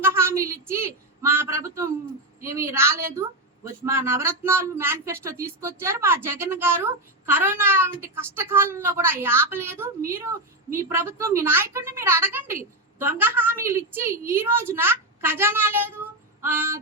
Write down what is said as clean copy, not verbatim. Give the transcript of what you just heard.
హామీలు ఇచ్చి మా ప్రభుత్వం ఏమీ రాలేదు. మా నవరత్నాలు మేనిఫెస్టో తీసుకొచ్చారు మా జగన్ గారు. కరోనా వంటి కష్టకాలంలో కూడా ఆపలేదు. మీరు మీ ప్రభుత్వం, మీ నాయకుడిని మీరు అడగండి. దొంగ హామీలు ఇచ్చి ఈ రోజున ఖజానా లేదు,